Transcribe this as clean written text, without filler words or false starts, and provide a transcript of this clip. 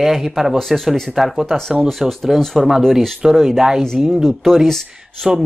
para você solicitar cotação dos seus transformadores toroidais e indutores sob